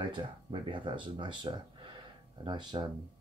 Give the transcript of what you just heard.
Later, maybe have that as a nice.